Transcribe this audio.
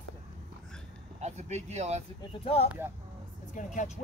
That's a big deal. If it's up, yeah, it's going to catch.